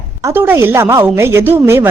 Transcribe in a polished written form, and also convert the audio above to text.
அதோட இல்லாம அவங்க எதுவுமே